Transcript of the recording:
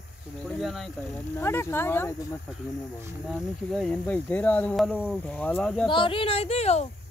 पुड़िया नहीं कहे। अरे कहा तो मैं फटियन में बहुत। नानी चुदा इन भाई तेरा वालो उठवा ला जा। गौरी नहीं दियो।